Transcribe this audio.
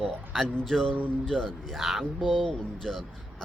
안전운전, 양보운전.